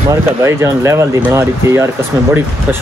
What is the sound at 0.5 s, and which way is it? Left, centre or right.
Speech, centre.